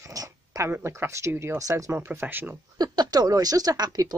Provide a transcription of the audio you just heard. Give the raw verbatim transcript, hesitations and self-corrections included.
Apparently craft studio sounds more professional. I don't know, it's just a happy place.